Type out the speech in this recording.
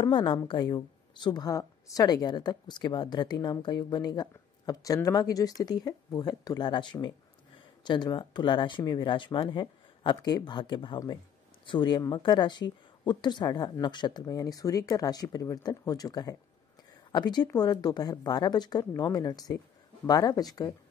कर्मा नाम का योग सुबह 11:30 तक, उसके बाद धृति नाम का योग बनेगा। अब चंद्रमा की जो स्थिति है वो है तुला राशि में। चंद्रमा तुला राशि में विराजमान है आपके भाग्य भाव में। सूर्य मकर राशि उत्तराषाढ़ा नक्षत्र में, यानी सूर्य का राशि परिवर्तन हो चुका है। अभिजीत मुहूर्त दोपहर 12:09 से 12।